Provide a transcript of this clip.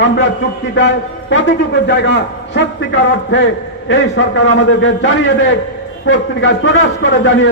আমরা চুক্তিটায় কতটুকু জায়গা সত্যিকার অর্থে এই সরকার আমাদেরকে জানিয়ে দেখ, পত্রিকায় প্রকাশ করে জানিয়ে।